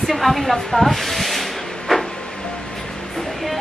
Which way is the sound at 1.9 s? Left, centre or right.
Centre.